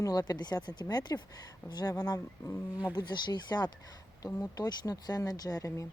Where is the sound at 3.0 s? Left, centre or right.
Left.